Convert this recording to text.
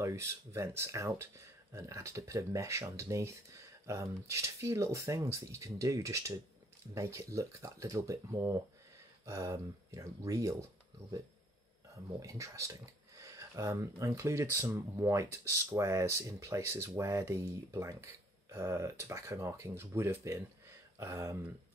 Those vents out and added a bit of mesh underneath. Just a few little things that you can do just to make it look that little bit more, real, a little bit more interesting. I included some white squares in places where the blank tobacco markings would have been.